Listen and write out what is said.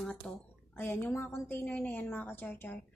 Mga to. Ayan, yung mga container na yan mga kacharchar.